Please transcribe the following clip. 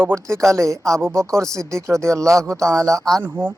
পরবর্তীকালে আবু বকর সিদ্দিক রাদিয়াল্লাহু তাআলা আনহু।